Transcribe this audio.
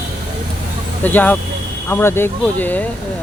তো যা হোক, আমরা দেখব যে।